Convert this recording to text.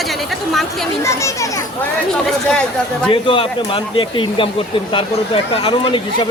যায় না, এটা তো মান্থলি আমি ইনকাম করতাম, আমি ইনভেস্ট করতাম। যেহেতু আপনি মান্থলি একটা ইনকাম করতেন, তারপরে তো একটা আনুমানিক হিসাবে।